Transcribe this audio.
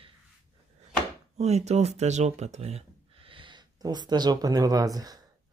Ой, толста жопа твоя. Толста жопа не влазить.